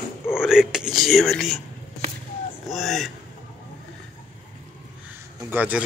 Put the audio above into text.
और एक ये वाली। गाजर।